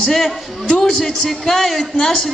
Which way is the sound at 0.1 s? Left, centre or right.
Centre.